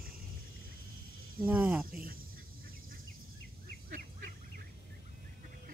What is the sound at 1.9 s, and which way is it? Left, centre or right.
Speech, right.